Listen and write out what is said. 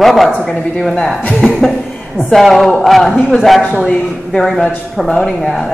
Robots are going to be doing that. So he was actually very much promoting that.